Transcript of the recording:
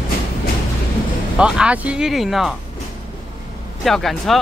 哦，R710哦，吊杆车。